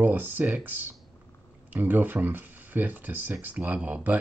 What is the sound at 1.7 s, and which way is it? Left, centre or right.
Speech, right.